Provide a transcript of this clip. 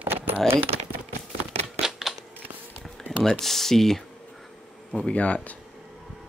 All right. And let's see what we got.